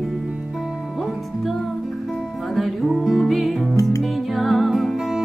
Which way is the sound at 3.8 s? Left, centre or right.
Left.